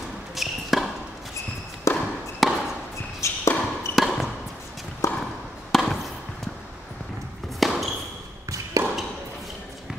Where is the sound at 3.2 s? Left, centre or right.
Left.